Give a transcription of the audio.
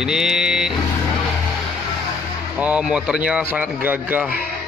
Ini motornya sangat gagah.